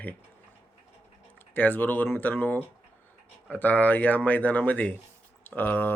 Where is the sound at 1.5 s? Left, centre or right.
Left.